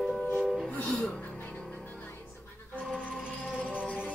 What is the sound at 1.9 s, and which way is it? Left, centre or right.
Music, left.